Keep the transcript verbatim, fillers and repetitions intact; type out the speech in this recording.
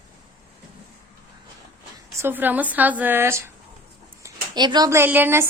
Soframız hazır. Ebru abla, ellerine.